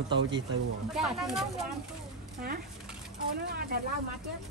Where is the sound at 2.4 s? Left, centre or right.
Right.